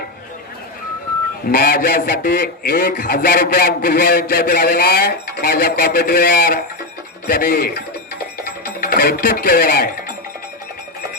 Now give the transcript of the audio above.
माझ्यासाठी 1000 रुपये अंकुश यांच्या आलेला आहे. माझ्या कॉमेडीवर त्यांनी कौतुक केलेलं आहे.